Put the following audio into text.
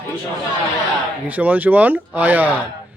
V সমান সমান IR।